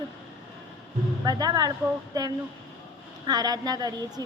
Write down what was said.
બધા બાળકો તેમનું આરાધના કરીએ છીએ.